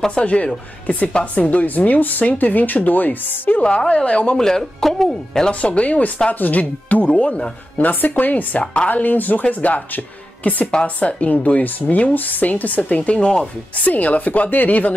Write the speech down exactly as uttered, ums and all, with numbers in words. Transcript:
Passageiro, que se passa em dois mil cento e vinte e dois. E lá ela é uma mulher comum. Ela só ganha o status de durona na sequência, Aliens: O Resgate, que se passa em dois mil cento e setenta e nove. Sim, ela ficou à deriva no